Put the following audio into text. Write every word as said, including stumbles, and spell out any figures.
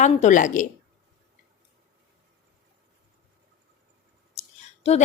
ক্লান্ত লাগে। তো।